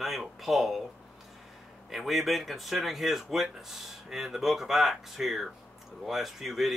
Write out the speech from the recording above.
Name of Paul, and we've been considering his witness in the book of Acts here, the last few videos.